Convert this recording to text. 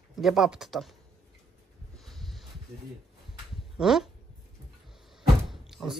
Где папа-то там? Сиди. М? Он.